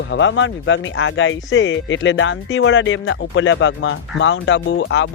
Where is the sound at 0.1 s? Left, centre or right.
Left.